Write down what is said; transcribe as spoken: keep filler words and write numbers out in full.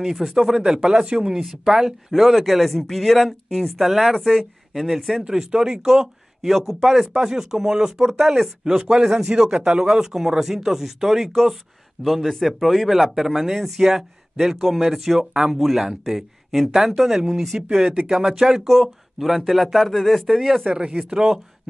Manifestó frente al Palacio Municipal luego de que les impidieran instalarse en el centro histórico y ocupar espacios como los portales, los cuales han sido catalogados como recintos históricos donde se prohíbe la permanencia del comercio ambulante. En tanto, en el municipio de Tecamachalco, durante la tarde de este día se registró